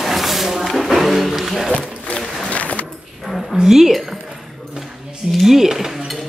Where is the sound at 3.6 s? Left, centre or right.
Centre.